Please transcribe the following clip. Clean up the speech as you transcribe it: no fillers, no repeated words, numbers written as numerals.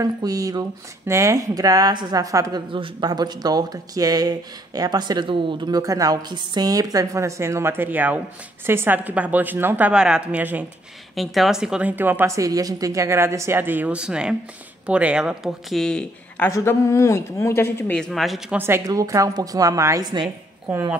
Tranquilo, né? Graças à fábrica dos Barbante Dorta, que é a parceira do meu canal, que sempre tá me fornecendo material. Vocês sabem que barbante não tá barato, minha gente. Então, assim, quando a gente tem uma parceria, a gente tem que agradecer a Deus, né? Por ela, porque ajuda muito, muita gente mesmo. A gente consegue lucrar um pouquinho a mais, né? Com a